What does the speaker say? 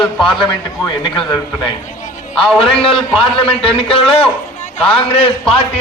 పార్లమెంటుకు ఎన్నికలు జరుగుతున్నాయి. ఆ వరంగల్ పార్లమెంట్ ఎన్నికలలో కాంగ్రెస్ పార్టీ.